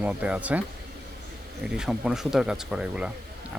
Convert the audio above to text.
মধ্যে আছে। এটি সম্পূর্ণ সুতার কাজ করা এগুলা।